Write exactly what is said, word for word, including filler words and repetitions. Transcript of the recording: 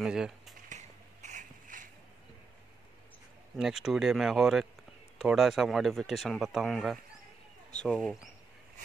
मुझे। Next video में और एक थोड़ा सा मॉडिफिकेशन बताऊंगा। सो।